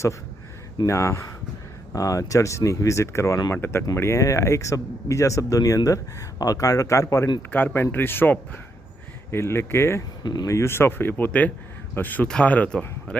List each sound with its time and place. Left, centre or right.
0.9 s speech: left
3.5 s speech: left
4.2 s speech: left
7.5 s a man's voice: left